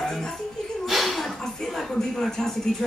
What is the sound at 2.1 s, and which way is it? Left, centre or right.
Speech, centre.